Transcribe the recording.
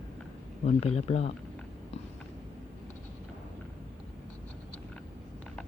วนไปรอบๆ